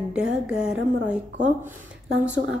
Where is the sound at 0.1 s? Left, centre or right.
Centre.